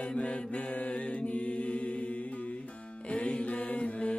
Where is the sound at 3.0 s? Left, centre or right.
Left.